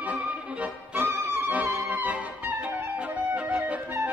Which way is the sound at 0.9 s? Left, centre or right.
Right.